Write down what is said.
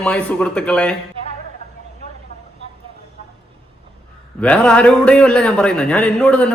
സുഹൃത്തുക്കളെ, വേറെ ആരോടെയും അല്ല ഞാൻ പറയുന്നത്, ഞാൻ എന്നോട് തന്നെ.